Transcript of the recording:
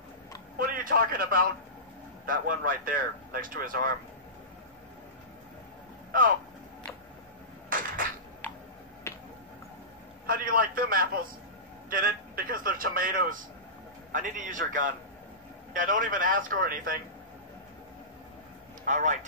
What are you talking about? That one right there, next to his arm. Oh. How do you like them apples? Get it? Because they're tomatoes. I need to use your gun. Yeah, don't even ask or anything. All right.